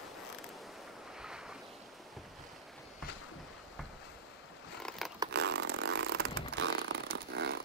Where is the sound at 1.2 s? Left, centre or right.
Centre.